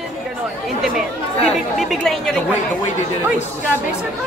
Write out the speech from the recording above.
Ganon, intimate. Bibiglain niyo rin kami. The way they did it Uy, grabe, surprise.